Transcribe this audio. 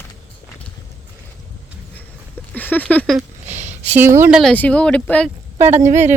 ശിവ ഉണ്ടല്ലോ, ശിവ ഓടി പടഞ്ഞു വരും.